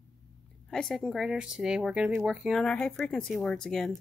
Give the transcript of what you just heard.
Hi, second graders. Today we're going to be working on our high frequency words again.